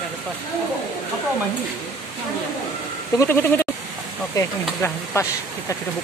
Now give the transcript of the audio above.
Lepas. Tunggu, tunggu, tunggu, tunggu. Oke, ini udah lepas. Kita buka.